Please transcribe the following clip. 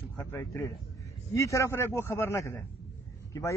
خطره threat. ای طرف را یگو خبر نکده که.